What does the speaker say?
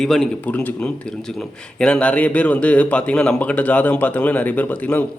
நீங்கள் புரிஞ்சுக்கணும், தெரிஞ்சுக்கணும். ஏன்னா நிறைய பேர் வந்து பார்த்தீங்கன்னா நம்ம கிட்ட ஜாதகம் பார்த்தவங்களே நிறைய பேர் பார்த்தீங்கன்னா